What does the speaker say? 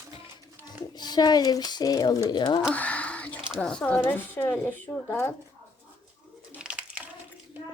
Şöyle bir şey oluyor. Ah, çok rahatladım. Sonra şöyle şuradan.